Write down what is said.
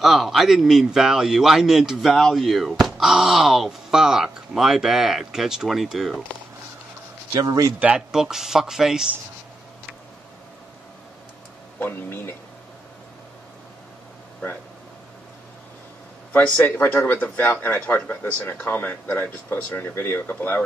Oh, I didn't mean value. I meant value. Oh, fuck. My bad. Catch 22. Did you ever read that book, fuckface? One meaning. Right. If I talk about the value, and I talked about this in a comment that I just posted on your video a couple hours